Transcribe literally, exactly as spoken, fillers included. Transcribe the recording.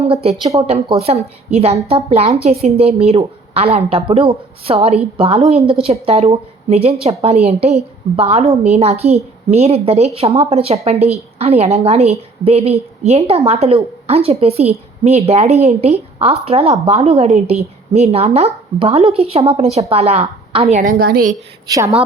తెచ్చుకోవటం కోసం ఇదంతా ప్లాన్ చేసిందే మీరు. అలాంటప్పుడు సారీ బాలు ఎందుకు చెప్తారు? నిజం చెప్పాలి అంటే బాలు మీనాకి మీరిద్దరే క్షమాపణ చెప్పండి అని అనగానే, బేబీ ఏంటా మాటలు అని చెప్పేసి, మీ డాడీ ఏంటి, ఆఫ్టర్ ఆల్ ఆ బాలుగాడేంటి, మీ నాన్న బాలుకి క్షమాపణ చెప్పాలా అని అనగానే, క్షమా.